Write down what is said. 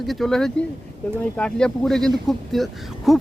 আজকে চলে এসেছি। দেখুন এই কাটলিয়া পুকুরে কিন্তু খুব খুব।